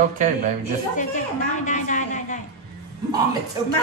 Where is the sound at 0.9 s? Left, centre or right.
Left.